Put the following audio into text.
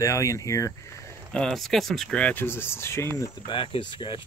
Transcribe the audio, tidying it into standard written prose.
Medallion here. It's got some scratches. It's a shame that the back is scratched.